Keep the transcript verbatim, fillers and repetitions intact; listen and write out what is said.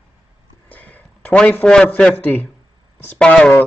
twenty-four fifty. Spiral.